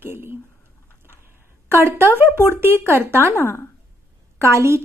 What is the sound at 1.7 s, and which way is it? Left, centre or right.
Speech, right.